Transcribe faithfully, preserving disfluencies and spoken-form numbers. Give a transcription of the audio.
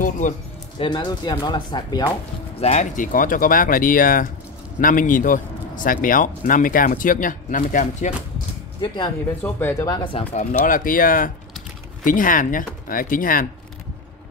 Tốt luôn. Lên mã giúp cho em đó là sạc béo. Giá thì chỉ có cho các bác là đi năm mươi nghìn thôi. Sạc béo năm mươi k một chiếc nhá, năm mươi k một chiếc. Tiếp theo thì bên shop về cho bác các sản phẩm đó là cái uh, kính hàn nhá. Đấy, kính hàn.